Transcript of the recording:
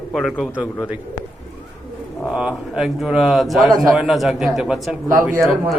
পরের কবুতরগুলো দেখি। এক জোড়া জাগ ময়না ঝাঁক দেখতে পাচ্ছেন, খুবই।